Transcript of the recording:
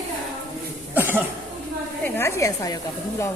ဟဲ့ငါးချီရစာရွက်ကဘယ်သူတောင်။